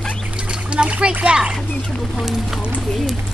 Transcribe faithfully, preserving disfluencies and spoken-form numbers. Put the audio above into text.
And I'm freaked out. I'm in trouble calling.